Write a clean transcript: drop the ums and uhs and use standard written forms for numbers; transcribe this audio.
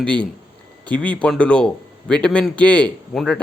Kiwi పండులో vitamin K ఉండటం.